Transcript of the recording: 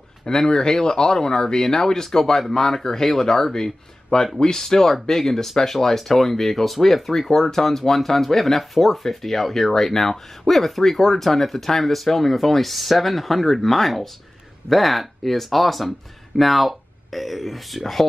And then we were Haylett Auto and RV, and now we just go by the moniker Haylett RV. But we still are big into specialized towing vehicles. We have 3/4 tons, 1 tons. We have an F-450 out here right now. We have a 3/4 ton at the time of this filming with only 700 miles. That is awesome. Now, hold